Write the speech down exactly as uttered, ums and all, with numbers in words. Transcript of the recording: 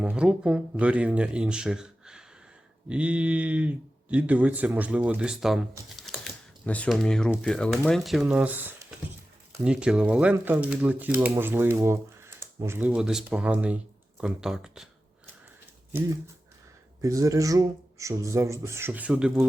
Групу до рівня інших. І, і дивитися, можливо, десь там на сьомій групі елементів у нас нікелева лента відлетіла, можливо, можливо, десь поганий контакт. І підзаряжу, щоб завжди, щоб всюди було.